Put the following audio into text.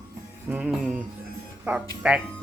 ตอกแตก